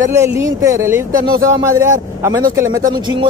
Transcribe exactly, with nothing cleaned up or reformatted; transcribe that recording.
El Inter, el Inter no se va a madrear a menos que le metan un chingo.